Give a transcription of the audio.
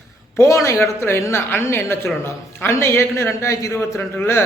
போன இடத்துல என்ன அண்ணன் என்ன சொல்லணும், அண்ணன் ஏற்கனவே 2022